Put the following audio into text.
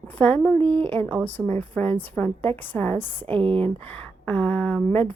Family and also my friends from Texas and.